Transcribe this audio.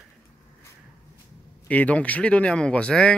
Et donc je l'ai donné à mon voisin.